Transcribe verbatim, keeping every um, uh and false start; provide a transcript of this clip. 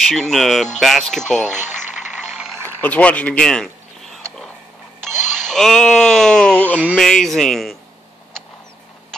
Shooting a basketball. Let's watch it again. Oh, amazing.